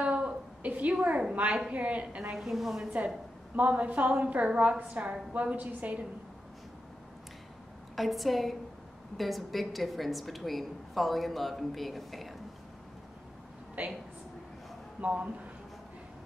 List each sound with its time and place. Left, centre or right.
0.0 s a sound: right
0.6 s a woman's voice: right
2.3 s a woman's voice: centre
3.5 s a woman's voice: right
7.9 s a woman's voice: centre
13.8 s a woman's voice: right
15.0 s speech: right